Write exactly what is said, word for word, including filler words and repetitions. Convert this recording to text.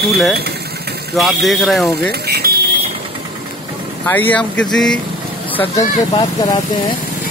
School है जो आप देख रहे होंगे। आइए हम किसी सज्जन से बात कराते हैं।